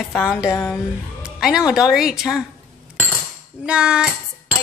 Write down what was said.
I found them. I know, $1 each, huh? Not. I